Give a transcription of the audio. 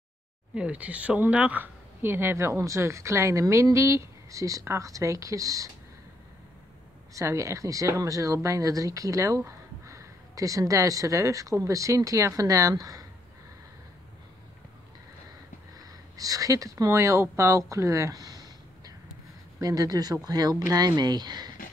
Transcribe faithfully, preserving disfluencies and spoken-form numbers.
Nu, het is zondag. Hier hebben we onze kleine Mindy. Ze is acht weekjes. Zou je echt niet zeggen, maar ze is al bijna drie kilo. Het is een Duitse reus, komt bij Cynthia vandaan. Schitterend mooie opaalkleur. Ik ben er dus ook heel blij mee.